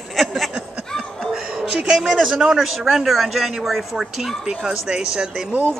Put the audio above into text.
She came in as an owner surrender on January 14th because they said they moved.